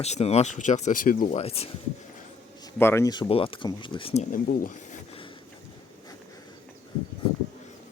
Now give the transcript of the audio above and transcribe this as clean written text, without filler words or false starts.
Бачите, на ваших очах це все відбувається. Ба раніше була така можливість? Ні, не було.